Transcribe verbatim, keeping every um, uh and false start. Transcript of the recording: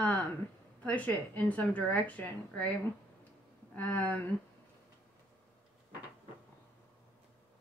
Um, push it in some direction, right? Um,